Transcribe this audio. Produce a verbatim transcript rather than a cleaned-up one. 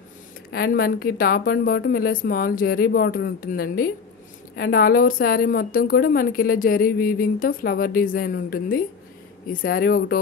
And మనకి top and bottom ఇలా small zari border ఉంటుందండి. And all over sari మొత్తం కూడా మనకి ఇలా జరీ వీవింగ్తో ఫ్లవర్ డిజైన్ ఉంటుంది. ఈ శారీ ఒకటి.